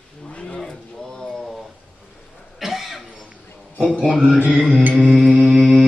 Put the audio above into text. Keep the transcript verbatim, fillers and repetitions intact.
وقل إني.